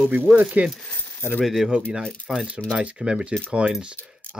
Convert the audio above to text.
Will be working, and I really do hope you find some nice commemorative coins.